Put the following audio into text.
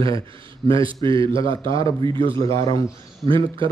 है। मैं इस पर लगातार अब वीडियोस लगा रहा हूँ, मेहनत कर।